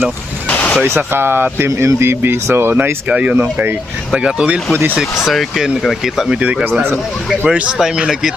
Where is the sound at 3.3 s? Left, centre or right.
Right.